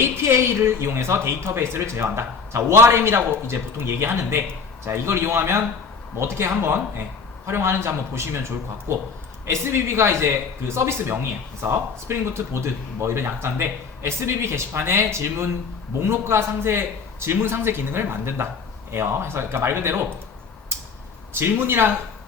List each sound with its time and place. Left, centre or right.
0.0 s speech: right
21.3 s speech: right